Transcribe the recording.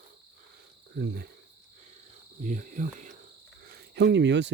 그렇네. 예, 형님이 여기서.